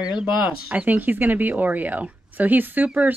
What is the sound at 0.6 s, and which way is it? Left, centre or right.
Speech, right.